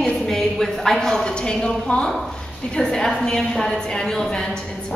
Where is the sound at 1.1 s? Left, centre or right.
Centre.